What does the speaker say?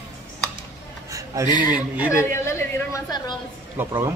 I didn't even eat it. A la diabla le dieron más arroz. Lo probé un